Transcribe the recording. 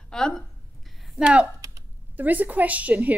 Now, there is a question here.